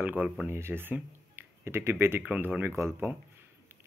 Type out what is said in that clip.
গল্প নিয়ে এসেছি। এটি একটি ব্যতিক্রম ধর্মী গল্প।